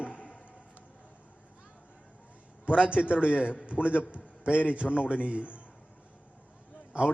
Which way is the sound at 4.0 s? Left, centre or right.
Right.